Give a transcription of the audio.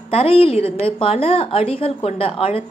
தரையில் இருந்து பல அடிகள் கொண்ட ஆழத்தில்.